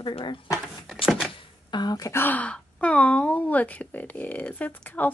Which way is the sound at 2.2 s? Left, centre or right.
Left.